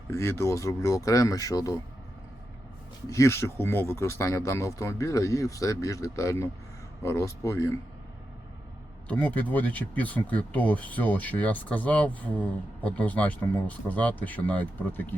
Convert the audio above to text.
Відео зроблю окреме щодо гірших умов використання даного автомобіля і все більш детально розповім. Тому, підводячи підсумки того всього, що я сказав, однозначно можу сказати, що навіть при таких